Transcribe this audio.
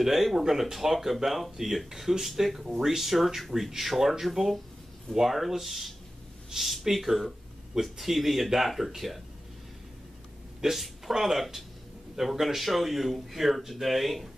Today we're going to talk about the Acoustic Research Rechargeable Wireless Speaker with TV Adapter Kit. This product that we're going to show you here today